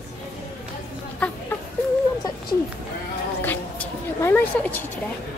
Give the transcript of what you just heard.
Ooh, I'm so itchy. God damn it, why am I so itchy today?